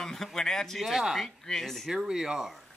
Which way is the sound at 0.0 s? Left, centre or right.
Centre.